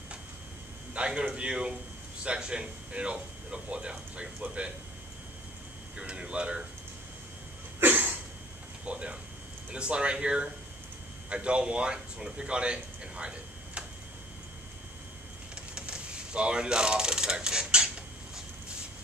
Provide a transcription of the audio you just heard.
Now I can go to View, Section, and it'll pull it down. So I can flip it, give it a new letter, pull it down. And this line right here, I don't want, so I'm going to pick on it and hide it. So I want to do that offset section.